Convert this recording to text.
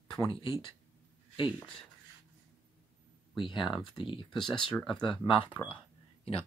28-8, we have the possessor of the Mathra. You know,